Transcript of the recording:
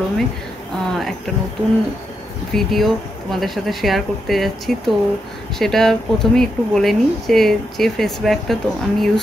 গরমে একটা নতুন ভিডিও তোমাদের সাথে শেয়ার করতে যাচ্ছি। তো সেটা প্রথমেই একটু বলে নিই যে ফেস প্যাকটা তো আমি ইউজ